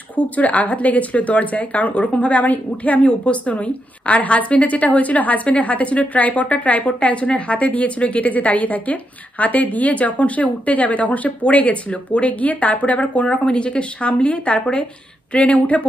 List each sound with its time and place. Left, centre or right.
0.1 s speech: left